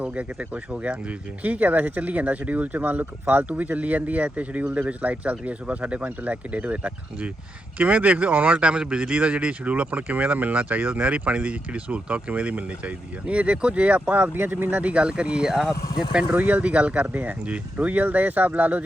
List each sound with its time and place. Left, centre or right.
0.0 s speech: right
14.2 s speech: right
14.5 s speech: right; by 15.7 s centre
16.3 s speech: right